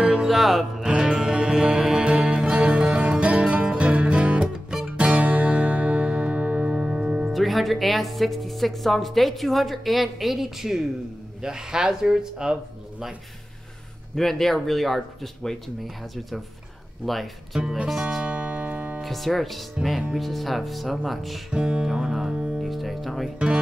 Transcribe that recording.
Of life. 366 songs, day 282, the hazards of life. Man, there really are just way too many hazards of life to list. Because there are just, man, we just have so much going on these days, don't we?